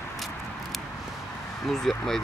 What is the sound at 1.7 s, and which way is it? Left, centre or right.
Speech, centre.